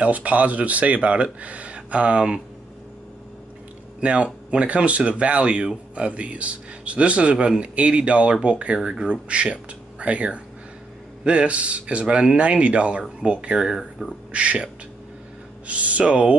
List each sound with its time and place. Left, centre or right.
0.0 s a man's voice: right
4.0 s a man's voice: right
14.3 s a man's voice: right